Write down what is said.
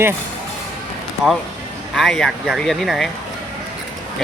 อ๋อไออยากเรียนที่ไหน?